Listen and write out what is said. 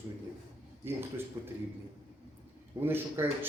Їм хтось потрібний. Вони шукають.